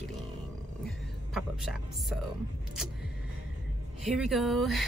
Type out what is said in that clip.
Pop-up shops. So here we go.